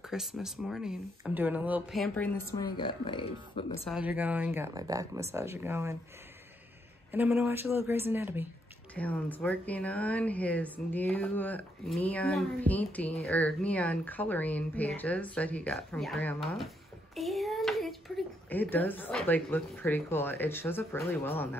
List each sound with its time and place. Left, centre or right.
0.1 s a woman's voice: centre
3.8 s speech: centre
7.1 s speech: centre
8.9 s a woman's voice: centre